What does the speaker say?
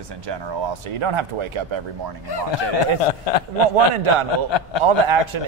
In general, also, you don't have to wake up every morning and watch it. It's one and done. All the action.